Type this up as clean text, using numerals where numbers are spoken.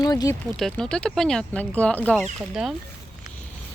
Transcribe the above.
Многие путают. Но вот это понятно, галка, да?